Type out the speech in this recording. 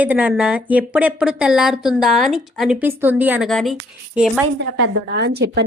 నాన్న, ఎప్పుడెప్పుడు తెల్లారుతుందా అని అనిపిస్తుంది అనగాని, ఏమైందిరా పెద్దోడా అని చెప్పని.